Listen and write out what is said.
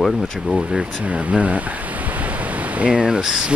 Which I'll go over there in a minute. And a